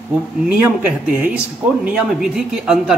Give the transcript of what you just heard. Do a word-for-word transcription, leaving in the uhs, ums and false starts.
नियम कहते हैं। इसको नियम विधि के अंतर्गत।